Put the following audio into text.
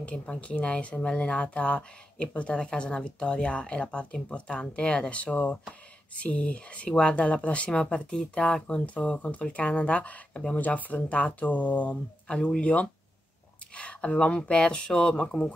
Anche in panchina essermi allenata e portare a casa una vittoria è la parte importante. Adesso si guarda alla prossima partita contro il Canada, che abbiamo già affrontato a luglio. Avevamo perso, ma comunque.